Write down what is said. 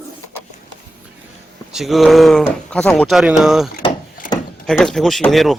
지금 가상 5짜리는 100에서 150 이내로.